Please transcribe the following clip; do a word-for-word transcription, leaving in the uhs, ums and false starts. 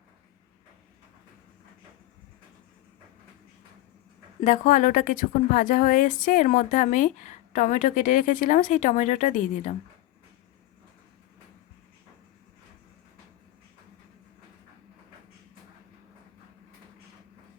দেখো আলুটা কিছুক্ষণ ভাজা হয়ে এসছে, এর মধ্যে আমি টমেটো কেটে রেখেছিলাম, সেই টমেটোটা দিয়ে দিলাম।